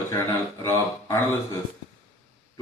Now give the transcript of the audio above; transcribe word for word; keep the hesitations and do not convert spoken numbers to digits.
Channel Rob Analysis.